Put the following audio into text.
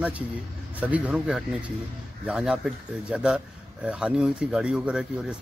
चाहिए, सभी घरों के हटने चाहिए। जहाँ जहाँ पे ज़्यादा हानि हुई थी गाड़ी वगैरह की और ये।